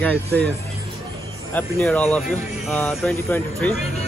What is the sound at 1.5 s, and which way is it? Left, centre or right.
Speech, centre.